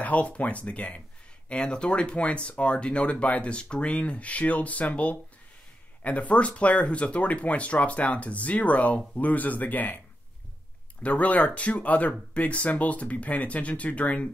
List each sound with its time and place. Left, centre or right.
0.0 s speech: left
1.5 s speech: left
11.0 s speech: left